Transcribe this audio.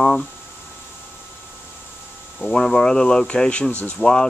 Or one of our other locations is Wild